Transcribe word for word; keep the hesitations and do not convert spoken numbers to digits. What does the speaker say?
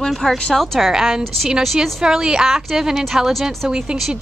Park Shelter, and she, you know, she is fairly active and intelligent, so we think she'd